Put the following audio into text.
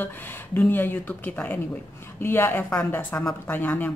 dunia YouTube kita. Anyway, Lia Evanda sama pertanyaan yang